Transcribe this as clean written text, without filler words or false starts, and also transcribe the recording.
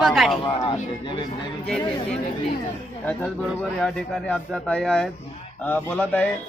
बगाडे. वा, वा, जय भीम, जय भीम, जय भीम. त्याच्याच बरोबर या ठिकाणी आमच्या ताई आहेत. बोला ताई.